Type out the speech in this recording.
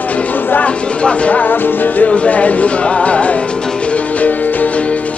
Os atos passados de teu velho pai.